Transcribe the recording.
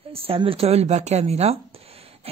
استعملت علبة كاملة.